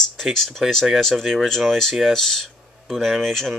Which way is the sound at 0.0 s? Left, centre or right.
Centre.